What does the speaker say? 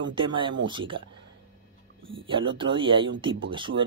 Un tema de música y al otro día hay un tipo que sube.